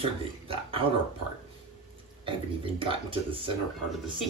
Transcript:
The outer part. I haven't even gotten to the center part of the.